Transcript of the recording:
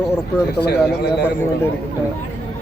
ഉറപ്പുള്ളിടത്തോളം കാലം ഞാൻ പറഞ്ഞുകൊണ്ടേയിരിക്കും.